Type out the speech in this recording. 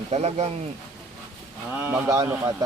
Talagang mag-ano ka.